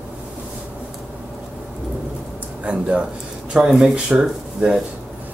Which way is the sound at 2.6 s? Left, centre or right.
Centre.